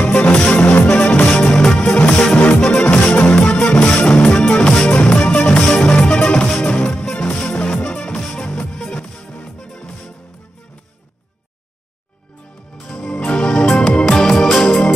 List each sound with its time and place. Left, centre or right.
0.0 s music: centre
1.9 s music: left
13.2 s music: left